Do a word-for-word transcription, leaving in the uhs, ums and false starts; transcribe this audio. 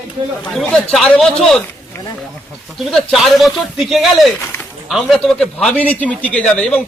তুমি তো চার বছর তুমি তো চার বছর টিকে গেলে, আমরা তোমাকে ভাবিনি তুমি টিকে যাবে এবং।